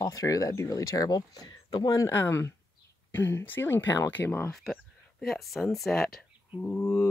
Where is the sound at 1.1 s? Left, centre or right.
Left.